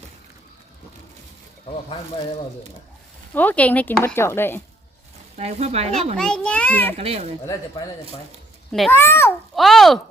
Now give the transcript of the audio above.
เขาว่าพันไปแล้วว่าเรื่อง โอ้เก่งได้กินบดจอกเลย ไปพ่อไปแล้วมันเทียงก็แล้วเลย ไปแล้วจะไปแล้วจะไป เด็ดโอ้